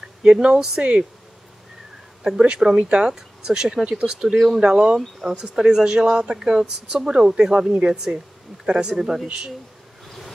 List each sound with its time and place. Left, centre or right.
0.2 s speech: right
2.4 s speech: right